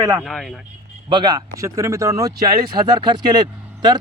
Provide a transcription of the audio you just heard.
नाही नाही. बघा शेतकरी मित्रांनो, 40,000 खर्च केलेत तर.